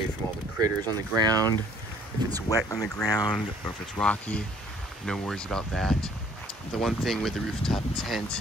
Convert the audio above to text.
From all the critters on the ground, if it's wet on the ground or if it's rocky, no worries about that. The one thing with the rooftop tent